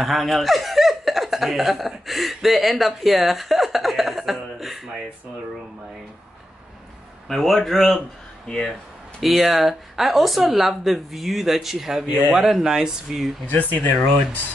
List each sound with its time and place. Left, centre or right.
0.0 s speech: centre
7.2 s a man's voice: centre
9.2 s speech: centre
13.5 s speech: left